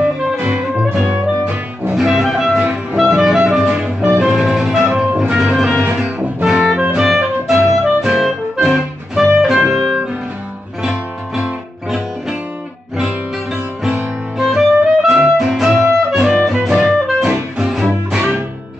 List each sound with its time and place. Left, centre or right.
0.0 s music: centre
2.0 s music: centre
2.6 s music: right
3.2 s music: centre
5.9 s music: centre
14.4 s music: centre